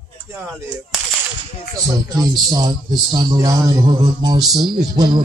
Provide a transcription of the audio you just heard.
So clean start this time around, and Herbert Morrison is well.